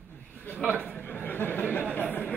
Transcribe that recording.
Fakt.